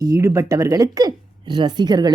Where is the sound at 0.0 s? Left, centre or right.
Centre.